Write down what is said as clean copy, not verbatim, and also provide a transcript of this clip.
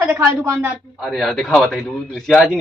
दिखावे दुकानदार तू। अरे यार, दिखावत है, तू रिसिया जी।